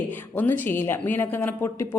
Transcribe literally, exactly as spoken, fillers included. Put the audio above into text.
ഒന്നും ചെയ്യില്ല. മീനൊക്കെ ഇങ്ങനെ പൊട്ടി.